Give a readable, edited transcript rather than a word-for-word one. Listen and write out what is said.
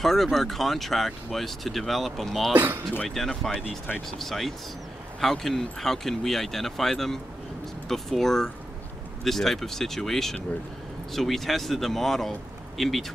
Part of our contract was to develop a model to identify these types of sites. How can we identify them before this type of situation? Right. So we tested the model in between.